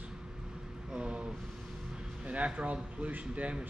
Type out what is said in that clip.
And after all the pollution damage